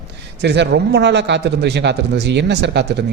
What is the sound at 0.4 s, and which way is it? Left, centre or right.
A man's voice, right.